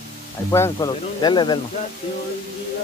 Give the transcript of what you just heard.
Ahí pueden colocar. Dele, Delma.